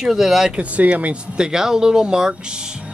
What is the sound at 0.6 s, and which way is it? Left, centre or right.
Speech, right.